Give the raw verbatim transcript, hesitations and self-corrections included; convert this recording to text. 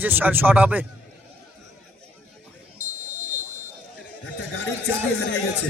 Shot হবে। একটা গাড়ির চাবি হারিয়ে গেছে।